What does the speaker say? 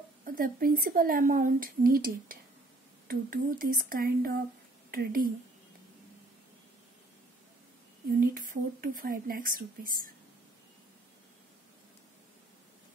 The principal amount needed to do this kind of trading, you need 4 to 5 lakhs rupees.